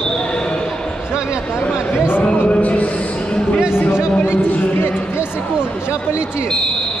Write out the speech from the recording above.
Все, Вет, нормально. 2 секунды. 2 секунды, сейчас полетишь, Петя, 2 секунды, сейчас полетишь.